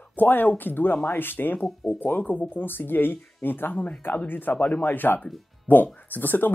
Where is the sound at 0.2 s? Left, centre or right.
Left.